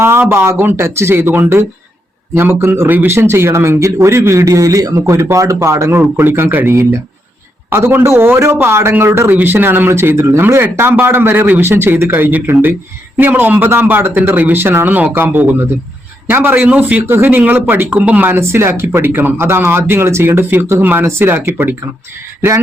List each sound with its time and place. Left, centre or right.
0.0 s a man's voice: right
6.0 s a man's voice: right
17.1 s speech: right